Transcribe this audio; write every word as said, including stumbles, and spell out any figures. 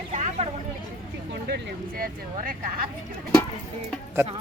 கத்.